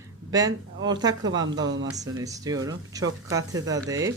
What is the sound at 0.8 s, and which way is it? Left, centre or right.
Speech, centre.